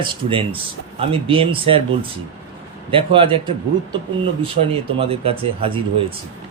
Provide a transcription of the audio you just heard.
Students, আমি BM sir বলছি। দেখো, আজ একটা গুরুত্বপূর্ণ বিষয় নিয়ে তোমাদের কাছে হাজির হয়েছি।